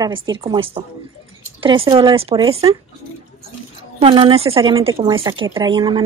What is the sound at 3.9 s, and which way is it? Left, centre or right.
A woman's voice, centre.